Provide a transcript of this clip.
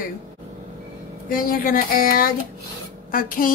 Then you're going to add a can.